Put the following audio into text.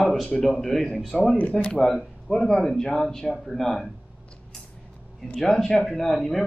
Of us, we don't do anything. So I want you to think about it. What about in John chapter 9? In John chapter 9, you remember